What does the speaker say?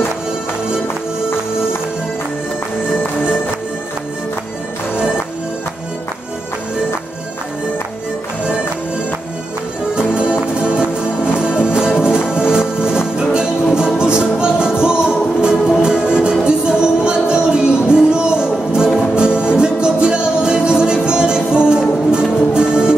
Le gars ne bouge pas trop, du soir au matin, au boulot. Même quand il a raison, il fait défaut.